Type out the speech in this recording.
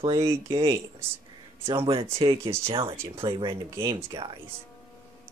Play games. So I'm gonna take his challenge and play random games, guys.